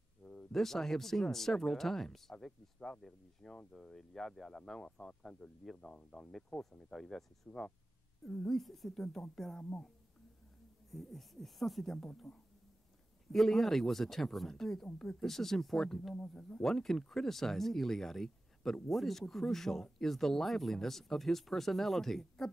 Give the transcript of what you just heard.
This I have seen several times. Avec l'histoire des religions de Eliade à la main, enfin en train de le lire dans le métro, ça m'est arrivé assez souvent. Lui, c'est un tempérament. Et ça, c'est important. Eliade was a temperament. This is important. One can criticize Eliade, but what is crucial is the liveliness of his personality.